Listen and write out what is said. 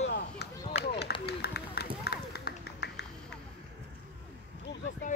Dwóch zostaje.